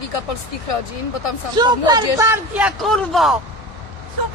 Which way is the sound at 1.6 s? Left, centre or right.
Centre.